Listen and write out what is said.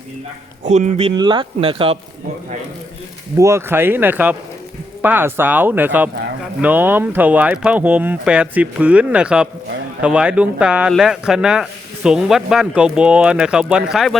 คุณวินลักษ์นะครับ บัวไขนะครับ ป้าสาวนะครับ น้อมถวายผ้าห่ม 80 ผืนนะครับ ถวายดวงตาและคณะสงฆ์วัดบ้านเก่าบอนะครับ วันคล้ายวัน